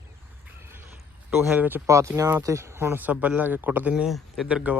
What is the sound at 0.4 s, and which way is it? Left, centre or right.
Creak, centre.